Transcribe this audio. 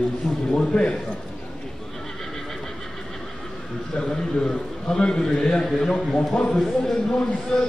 De Wolpert. Aussi la famille de Travel de Bel Air, gagnant du Grand Cross de Fontainebleau, Listed.